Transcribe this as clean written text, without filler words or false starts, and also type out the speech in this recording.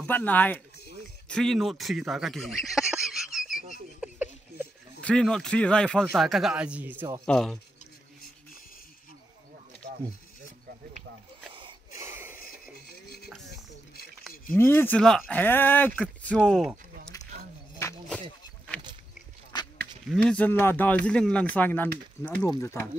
Bat na hai 303 ta ka ki. 303 rifle ta ka ga ji cho. Mi chu la he ka cho. Mi chu la Darjeeling lang sangin an lom de ta.